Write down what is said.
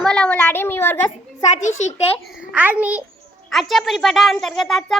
मला मुलाडे, मी वर्ग सातवी शिकते. आज मी आजच्या परिपाठाअंतर्गत आजचा.